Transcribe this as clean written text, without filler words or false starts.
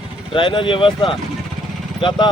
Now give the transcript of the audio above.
drainage వ్యవస్థ గత